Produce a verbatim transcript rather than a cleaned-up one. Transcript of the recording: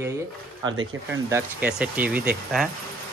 ये। और देखिए फ्रेंड दक्ष कैसे टीवी देखता है।